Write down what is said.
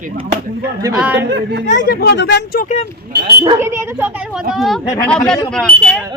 আর এই যে ভদো ব্যাং চোখে ঢুকিয়ে দিয়েছে চোখের মতো, অভ্রা ঢুকিয়ে দিচ্ছে।